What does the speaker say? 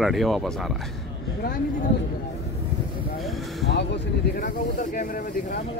लड़िया वापस आ रहा है। आंखों से नहीं दिख रहा कबूतर, कैमरे में दिख रहा है।